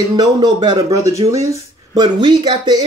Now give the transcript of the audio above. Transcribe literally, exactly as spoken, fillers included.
Didn't know no better, Brother Julius. But we got the